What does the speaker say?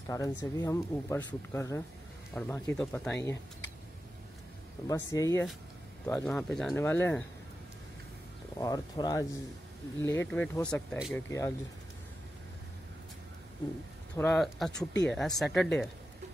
कारण से भी हम ऊपर शूट कर रहे हैं, और बाकी तो पता ही है। तो बस यही है। तो आज वहाँ पे जाने वाले हैं, तो और थोड़ा आज लेट वेट हो सकता है क्योंकि आज थोड़ा आज छुट्टी है, आज सैटरडे है।